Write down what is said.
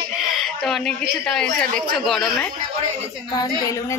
তো অনেক কিছু তাও এনেছে, দেখছো গরমে, কারণ বেলুনের।